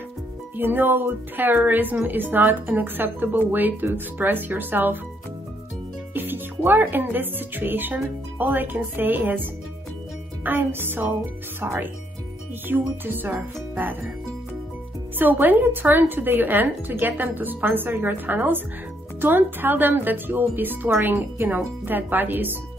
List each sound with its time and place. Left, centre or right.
0.6 s speech: right
6.1 s speech: right
15.1 s speech: right